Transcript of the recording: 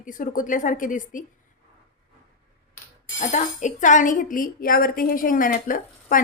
ती सुरकुतल्यासारखी दिसती. आता एक चाळणी घेतली, यावरती हे शेंगदाण्यातलं पाणी.